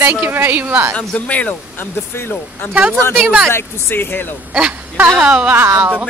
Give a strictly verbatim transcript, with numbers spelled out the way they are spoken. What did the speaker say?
Thank you very much. I'm the mellow, I'm the fellow, I'm the one Tell something about- who like to say hello. You know? Oh, wow. I'm the